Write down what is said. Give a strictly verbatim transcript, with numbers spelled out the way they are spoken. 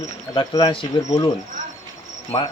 रक्तदान शिबिर बोलून मा.